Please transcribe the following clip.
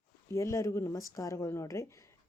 ಎಲ್ಲರಿಗೂ ನಮಸ್ಕಾರಗಳು ನೋಡ್ರಿ.